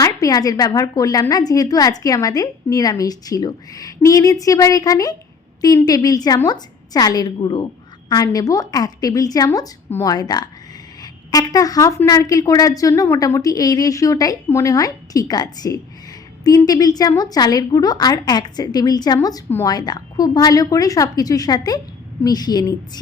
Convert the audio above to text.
আর পেঁয়াজের ব্যবহার করলাম না, যেহেতু আজকে আমাদের নিরামিষ ছিল। নিয়ে নিচ্ছি এবার এখানে 3 টেবিল চামচ চালের গুঁড়ো আর নেব 1 টেবিল চামচ ময়দা। একটা হাফ নারকেল করার জন্য মোটামুটি এই রেশিওটাই মনে হয় ঠিক আছে। 3 টেবিল চামচ চালের গুঁড়ো আর 1 টেবিল চামচ ময়দা খুব ভালো করে সব কিছুর সাথে মিশিয়ে নিচ্ছি।